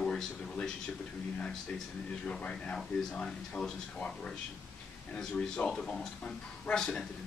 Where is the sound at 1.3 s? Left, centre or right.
Centre.